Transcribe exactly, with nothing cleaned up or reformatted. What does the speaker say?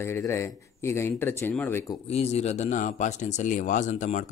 ಹೇಳಿದರೆ ಈಗ ಇಂಟರ್ಚೇಂಜ್ ಮಾಡಬೇಕು. ಈಸ್ ಇರೋದನ್ನು ಪಾಸ್ಟ್ ಟೆನ್ಸಲ್ಲಿ ವಾಸ್ ಅಂತ ಮಾಡ್ಕೊ.